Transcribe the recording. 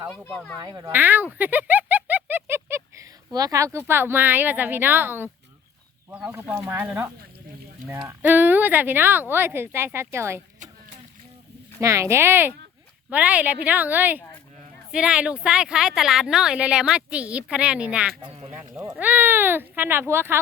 เขาคือเป้าหมายเพิ่นว่า อ้าว ผัวเขาคือเป้าหมายว่าจ้ะพี่น้อง ว่าเขาคือเป้าหมายเลยเนาะเนี่ย เออว่าจ้ะพี่น้อง โอ้ย ถืกใจสาวจ่อย หน่ายเด้ บ่ได้แหละพี่น้องเอ้ย สิได้ลูกชายขายตลาดน้อยเลยแหละมาจีบคะแนนนี่นะ ต้องผู้นั้นโลด เออ คันว่าผัวเขา